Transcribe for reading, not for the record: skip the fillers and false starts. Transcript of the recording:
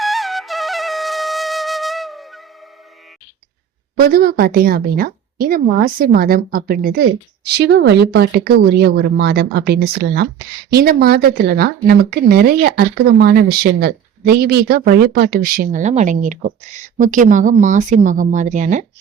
பொதுவாக பார்த்தீங்க அப்படின்னா இந்த மாசி மாதம் அப்படின்றது சிவ வழிபாட்டுக்கு உரிய ஒரு மாதம் அப்படின்னு சொல்லலாம். இந்த மாதத்துல தான் நமக்கு நிறைய அற்புதமான விஷயங்கள், தெய்வீக வழிபாட்டு விஷயங்கள்லாம் அடங்கியிருக்கும். முக்கியமாக மாசி மகம் மாதிரியான